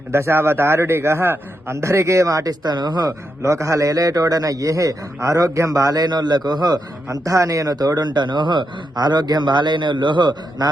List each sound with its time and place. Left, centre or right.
0.1 s a man's voice: right
3.1 s a man's voice: right